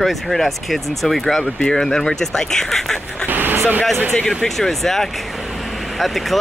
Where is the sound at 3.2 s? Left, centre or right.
Right.